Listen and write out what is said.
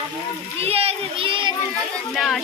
না।